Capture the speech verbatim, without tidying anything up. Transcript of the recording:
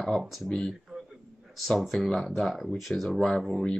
Up to be something like that, which is a rivalry.